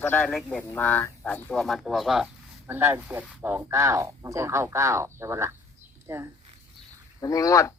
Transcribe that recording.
ก็ได้เลขเด่นมาสามตัวมาตัวก็มันได้729มันก็เข้า9ใช่ปะล่ะ จ้ะ มันมีงวด